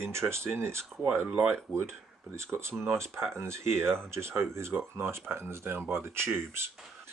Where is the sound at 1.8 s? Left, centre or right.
Right.